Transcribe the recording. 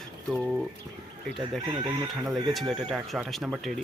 তো এটা দেখেন, এটা কিন্তু ঠান্ডা লেগেছিলো। এটা 128 নাম্বার টেডি।